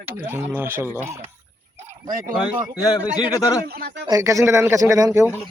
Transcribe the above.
দেখেন মাশাআল্লাহ। ক্যাচিংটা দেন, ক্যাচিংটা দেন কেউ।